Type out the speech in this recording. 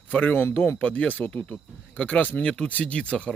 Фарион дом, подъезд вот тут. Вот. Как раз мне тут сидится хорошо.